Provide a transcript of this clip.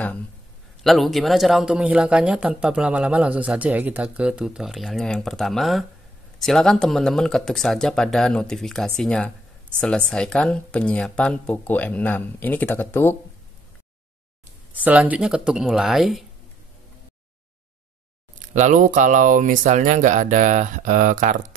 Lalu gimana cara untuk menghilangkannya? Tanpa berlama-lama langsung saja ya kita ke tutorialnya. Yang pertama, silakan teman-teman ketuk saja pada notifikasinya. Selesaikan penyiapan Poco M6. Ini kita ketuk. Selanjutnya ketuk mulai. Lalu kalau misalnya nggak ada kartu